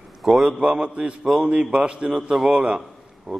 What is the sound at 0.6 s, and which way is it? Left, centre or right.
A man's voice, right.